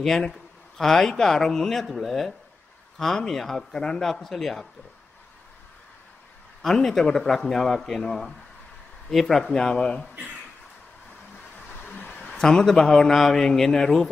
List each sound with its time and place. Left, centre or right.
0.3 s a man's voice: centre
6.6 s speech: centre
11.7 s vehicle: left
12.4 s speech: centre